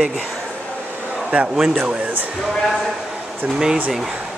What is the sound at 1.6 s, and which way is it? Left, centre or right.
Speech, centre.